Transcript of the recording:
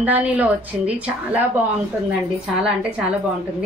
జామ్దానీలో వచ్చింది, చాలా బాగుంటుందండి, చాలా అంటే చాలా బాగుంటుంది.